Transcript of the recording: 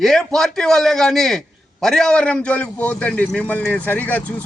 ఏ party వాళ్ళే కానీ పర్యావరణం జోలికి పోవద్దండి. మిమ్మల్ని సరిగా చూసు.